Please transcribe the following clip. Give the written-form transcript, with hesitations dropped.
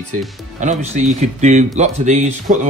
And obviously you could do lots of these, cut them